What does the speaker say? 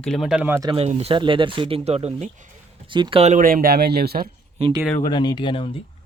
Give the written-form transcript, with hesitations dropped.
కిలోమీటర్లు మాత్రమే ఉంది sir. Leather seating తోటి ఉంది. సీట్ కవర్లు కూడా ఏం డ్యామేజ్ లేవు సార్. ఇంటీరియర్ కూడా నీట్గానే ఉంది.